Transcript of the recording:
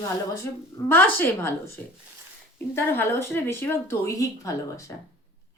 ভালোবাসে, বাসে ভালো সে, কিন্তু তার ভালোবাসাটা বেশিরভাগ দৈহিক ভালোবাসা।